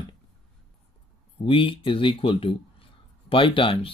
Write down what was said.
V is equal to pi times.